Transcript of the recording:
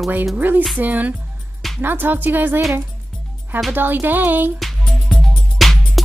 Way really soon. And I'll talk to you guys later. Have a dolly day.